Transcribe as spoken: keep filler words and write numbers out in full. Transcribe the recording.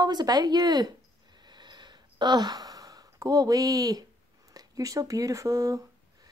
Always about you. Ugh, go away. You're so beautiful.